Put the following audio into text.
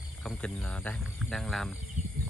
Công trình là đang làm.